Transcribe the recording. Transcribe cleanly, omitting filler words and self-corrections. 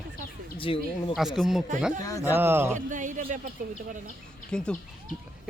জি, উন্মুক্ত। আজকে উন্মুক্ত না? না, এটা ব্যাপার তো হইতে পারে না। কিন্তু।